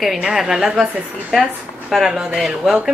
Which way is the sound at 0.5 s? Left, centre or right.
Centre.